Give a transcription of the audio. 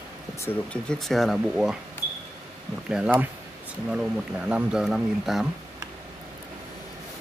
Sử dụng trên chiếc xe là bộ 105 Shimano 105 R 5008.